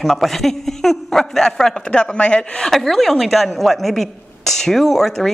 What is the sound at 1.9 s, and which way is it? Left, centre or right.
Speech, left.